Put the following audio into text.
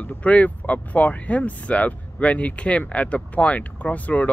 to pray for himself when he came at the point, crossroad.